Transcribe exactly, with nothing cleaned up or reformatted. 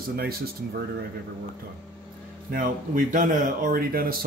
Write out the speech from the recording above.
The nicest inverter I've ever worked on. Now, we've done a, already done a